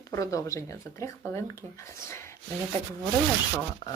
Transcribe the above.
Продовження за 3 хвилинки. Ну, я так говорила, що.